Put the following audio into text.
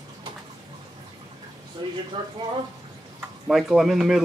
So use your truck tomorrow? Michael, I'm in the middle.